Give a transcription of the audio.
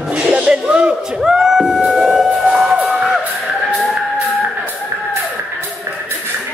Vive la Belgique!